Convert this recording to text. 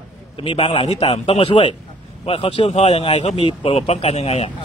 จะมีบางหลังที่ต่ำต้องมาช่วย ว่าเขาเชื่อมท่อยังไงเขามีระบบป้องกันยังไงอ่ะ